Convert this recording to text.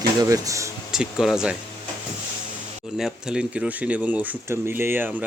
কীভাবে ঠিক করা যায়। তো ন্যাপথালিন, কেরোসিন এবং ওষুধটা মিলাইয়া আমরা।